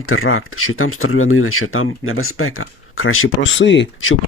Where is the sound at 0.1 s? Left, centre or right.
Left.